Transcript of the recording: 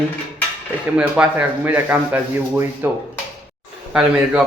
પછી અમે પાછા કાંઈક મળ્યા કામકાજ એવું હોય તો. હાલ મેં જો.